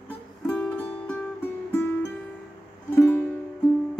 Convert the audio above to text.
(no speech)